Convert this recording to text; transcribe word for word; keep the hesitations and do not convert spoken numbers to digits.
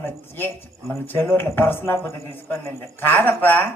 మన చెల్లూరులో పర్సనా బుద్ధి తీసుకొని నింది. కాదప్పా.